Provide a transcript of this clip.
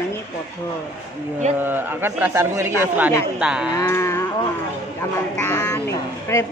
Padha. Iya, aku kan perasaanku ngene iki ya wanita. Nah, lah mangkane.